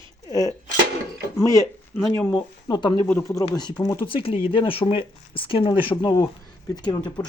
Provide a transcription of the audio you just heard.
Ми на ньому, ну, там не буду подробності по мотоциклі. Єдине, що ми скинули, щоб нову підкинути.